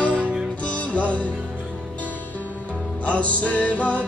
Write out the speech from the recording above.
The light. I say my.